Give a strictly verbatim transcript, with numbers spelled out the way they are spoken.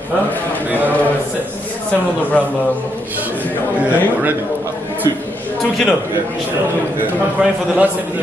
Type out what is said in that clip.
Huh? Uh, seven hundred gram. Um, Yeah, already. Two. Two kilo. I'm crying for the last episode.